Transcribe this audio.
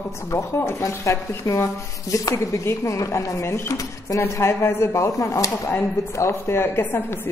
Zu Woche und man schreibt nicht nur witzige Begegnungen mit anderen Menschen, sondern teilweise baut man auch auf einen Witz auf, der gestern passiert.